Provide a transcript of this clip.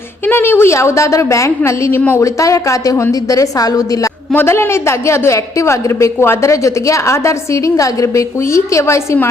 ಇನ್ನು ನೀವು ಯಾವುದಾದರೂ ಬ್ಯಾಂಕ್ನಲ್ಲಿ ನಿಮ್ಮ ಉಳಿತಾಯ ಖಾತೆ ಹೊಂದಿದ್ದರೆ ಸಾಲುವುದಿಲ್ಲ. ಮೊದಲನೇದಾಗಿ ಅದು ಆಕ್ಟಿವ್ ಆಗಿರಬೇಕು. ಅದರ ಜೊತೆಗೆ ಆಧಾರ್ ಸೀಡಿಂಗ್ ಆಗಿರಬೇಕು. E KYC.